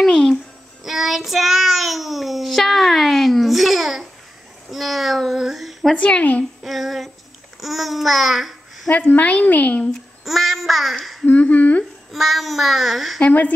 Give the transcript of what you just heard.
Name? No, Sean. Sean. No. What's your name? Mama. That's my name. Mama. Mm-hmm. Mama. And what's